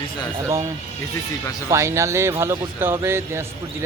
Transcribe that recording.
এবং ফাইনালে ভালো করতে হবে। দিনাজপুর।